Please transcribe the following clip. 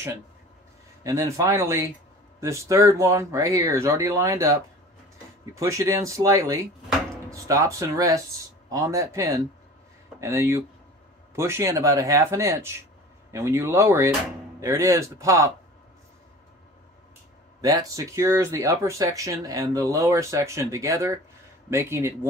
And then finally, this third one right here is already lined up. You push it in slightly, it stops and rests on that pin, and then you push in about a half an inch, and when you lower it, there it is, the pop. That secures the upper section and the lower section together, making it